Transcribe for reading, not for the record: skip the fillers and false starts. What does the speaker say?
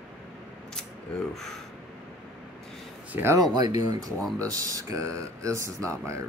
Oof. See, I don't like doing Columbus, 'cause this is not my